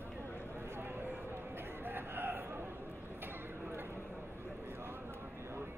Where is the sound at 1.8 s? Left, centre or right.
Right.